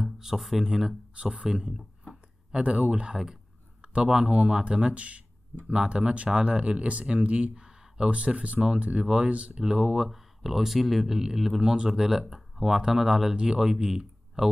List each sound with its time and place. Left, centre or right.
0.0 s speech: centre
1.1 s speech: right
2.6 s speech: right
7.6 s a sound: centre
8.1 s speech: right